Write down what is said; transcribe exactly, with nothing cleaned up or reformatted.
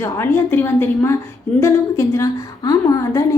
ஜாலியாக தெரிவான் தெரியுமா, இந்த அளவுக்கு கெஞ்சுறான். ஆமாம் அதானே.